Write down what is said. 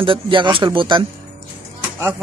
Dya kaw sa kalibutan?